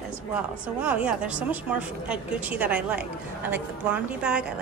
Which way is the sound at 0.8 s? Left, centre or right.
Centre.